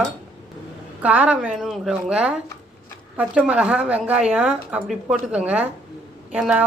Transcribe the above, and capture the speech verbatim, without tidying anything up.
காரம் வேணுங்கிறவங்க பச்சை மிளகா, வெங்காயம் அப்படி போட்டுக்கோங்க. ஏன்னா.